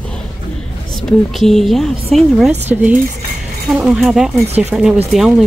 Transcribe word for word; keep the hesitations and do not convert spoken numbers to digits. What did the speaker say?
Spooky. Yeah, I've seen the rest of these. I don't know how that one's different. And it was the only